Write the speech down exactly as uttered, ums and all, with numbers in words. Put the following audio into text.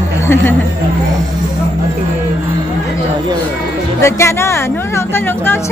Được cha nó, nó nó có nó có.